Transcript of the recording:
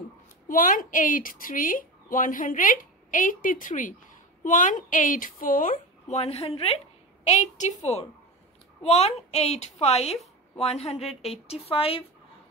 183, 183, 184, 184, 185, 185.